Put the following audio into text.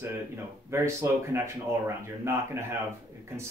A very slow connection all around. You're not going to have